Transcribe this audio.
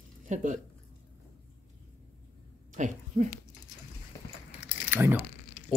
Headbutt. Hey, come here. I know.